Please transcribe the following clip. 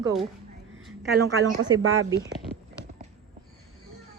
Go. Kalong-kalong ko si Bobby.